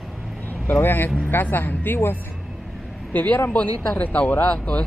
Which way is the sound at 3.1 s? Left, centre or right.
Left.